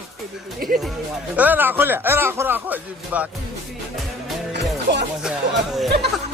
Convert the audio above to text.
એ રાખો લે, એ રાખો રાખો, હજી બાકી.